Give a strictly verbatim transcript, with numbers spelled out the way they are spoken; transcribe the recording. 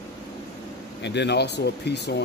And then also a piece on.